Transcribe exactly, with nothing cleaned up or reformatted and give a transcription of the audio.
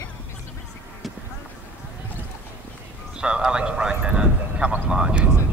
So Alex Bragg then and Camouflage.